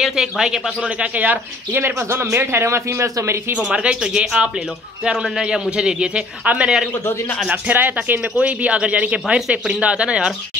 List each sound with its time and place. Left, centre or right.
0.0 s a man's voice: centre
0.7 s speech: right
3.7 s a man's voice: centre
6.9 s a man's voice: left
7.5 s a man's voice: right